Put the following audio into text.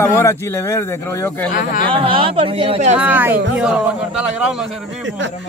Sabor a chile verde, creo yo que es lo que tiene. Ajá, porque tiene pedacitos. Ay, Dios. Para cortar la grama servimos.